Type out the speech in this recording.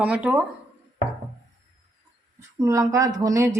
Tomato, শুকনো লঙ্কা, ধনে।